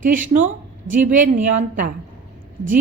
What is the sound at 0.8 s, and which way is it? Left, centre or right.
Speech, right.